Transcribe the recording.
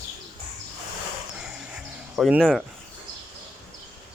Fortuner.